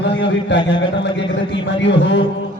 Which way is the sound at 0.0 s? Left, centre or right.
Left.